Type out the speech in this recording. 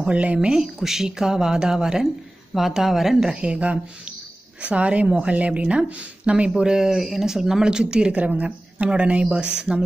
मोहल्ले में खुशी का वातावरण रहेगा. சாரே மொஹல்லே அப்படின்னா நம்ம இப்போ ஒரு என்ன சொல்றது, நம்மளை சுற்றி இருக்கிறவங்க, நம்மளோட நெய்பர்ஸ்.